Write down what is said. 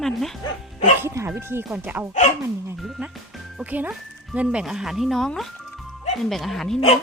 มันนะ เดี๋ยวคิดหาวิธีก่อนจะเอาให้มันยังไงลูกนะ โอเคเนาะเงินแบ่งอาหารให้น้องเนาะ เงินแบ่งอาหารให้น้อง